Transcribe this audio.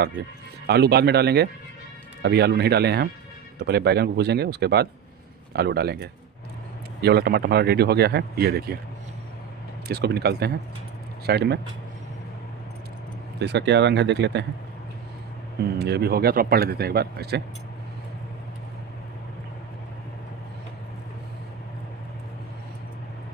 भी। आलू बाद में डालेंगे, अभी आलू नहीं डाले हैं हम, तो पहले बैगन को भूजेंगे, उसके बाद आलू डालेंगे। ये वाला टमाटर हमारा रेडी हो गया है, ये देखिए, इसको भी निकालते हैं साइड में। तो इसका क्या रंग है देख लेते हैं। ये भी हो गया, थोड़ा पलट देते हैं एक बार ऐसे।